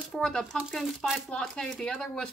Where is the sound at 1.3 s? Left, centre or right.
Centre.